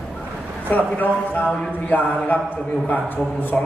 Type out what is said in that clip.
สำหรับพี่น้องชาวอยุธยานะครับจะมีโอกาสชมสอน